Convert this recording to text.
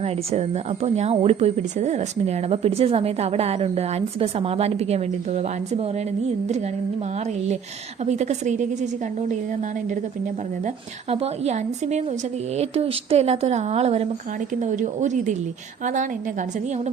അടിച്ചതെന്ന്. അപ്പോൾ ഞാൻ ഓടിപ്പോയി പിടിച്ചത് റസ്മിനെയാണ്. അപ്പോൾ പിടിച്ച സമയത്ത് അവിടെ ആരുണ്ട്? അൻസിബ സമാധാനിപ്പിക്കാൻ വേണ്ടി. അൻസിബ പറയണത് നീ എന്തിനു കാണിക്കുന്നു, നീ മാറിയില്ലേ. അപ്പോൾ ഇതൊക്കെ ശ്രീരേഖ ചേച്ചി കണ്ടുകൊണ്ടിരുന്നെന്നാണ് എന്റെ അടുത്ത് പിന്നെ പറഞ്ഞത്. അപ്പോൾ ഈ അൻസിബയെന്ന് വെച്ചാൽ ഏറ്റവും ഇഷ്ടമില്ലാത്ത ഒരാൾ വരുമ്പോൾ കാണിക്കുന്ന ഒരു ഇതില്ലേ, അതാണ് എന്നെ കാണിച്ചത്. നീ അങ്ങോട്ട്.